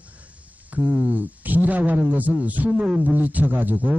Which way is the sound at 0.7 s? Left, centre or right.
Right.